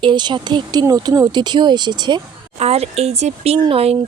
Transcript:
এর সাথে একটি নতুন অতিথিও এসেছে। আর এই যে পিঙ্ক নয়ন।